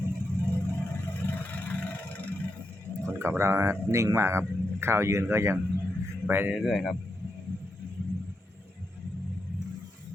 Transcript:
คนขับเรานิ่งมากครับ ข้าวยืนก็ยัง ไปเรื่อยๆครับ